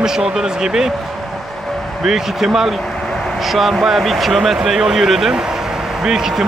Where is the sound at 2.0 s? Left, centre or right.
Centre.